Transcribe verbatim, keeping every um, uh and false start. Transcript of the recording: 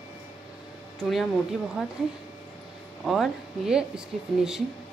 चूड़ियाँ मोटी बहुत हैं और ये इसकी फिनिशिंग।